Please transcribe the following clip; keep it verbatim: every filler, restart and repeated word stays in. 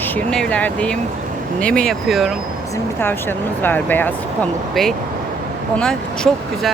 Şirinevler'deyim. Ne mi yapıyorum? Bizim bir tavşanımız var, Beyaz Pamuk Bey. Ona çok güzel.